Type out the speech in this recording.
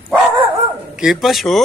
¿Qué pasó?